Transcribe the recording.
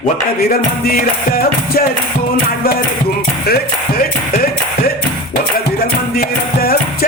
ஒத்த விரல் மந்திரத்தை உச்சரிக்கும் நாள் வரைக்கும், ஒத்த விரல் மந்திரத்தை.